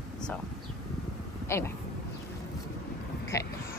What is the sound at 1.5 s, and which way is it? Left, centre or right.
Speech, centre.